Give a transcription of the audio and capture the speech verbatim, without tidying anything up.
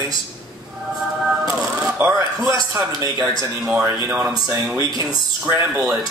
Alright, who has time to make eggs anymore? You know what I'm saying? We can scramble it.